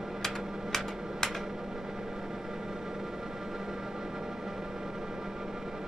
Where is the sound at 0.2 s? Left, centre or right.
Centre.